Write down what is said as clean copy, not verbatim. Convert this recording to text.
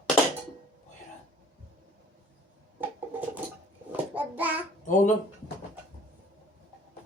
Baba. Oğlum.